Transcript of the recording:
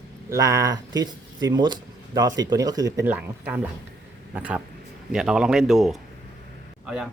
Latissimus dorsi ตัวนี้ก็คือเป็นหลังกล้ามหลัง นะครับ เนี่ยเราลองเล่นดู เอายัง